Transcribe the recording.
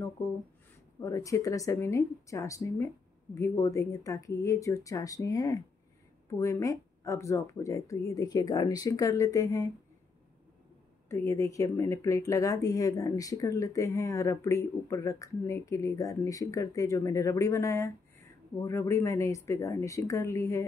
को और अच्छी तरह से हम इन्हें चाशनी में भिगो देंगे ताकि ये जो चाशनी है पुए में अब्जॉर्ब हो जाए। तो ये देखिए गार्निशिंग कर लेते हैं। तो ये देखिए मैंने प्लेट लगा दी है, गार्निशिंग कर लेते हैं। और रबड़ी ऊपर रखने के लिए गार्निशिंग करते हैं। जो मैंने रबड़ी बनाया वो रबड़ी मैंने इस पर गार्निशिंग कर ली है।